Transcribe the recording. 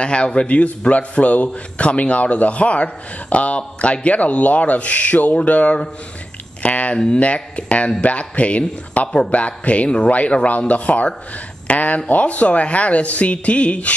I have reduced blood flow coming out of the heart, I get a lot of shoulder and neck and back pain, upper back pain right around the heart. And also I had a CT.